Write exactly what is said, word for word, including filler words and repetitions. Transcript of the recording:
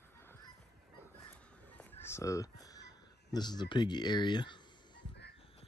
So this is the piggy area.